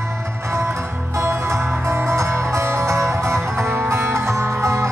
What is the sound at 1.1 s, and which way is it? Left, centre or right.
Music, right.